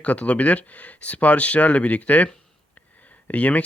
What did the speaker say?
Katılabilir. Siparişlerle birlikte yemek.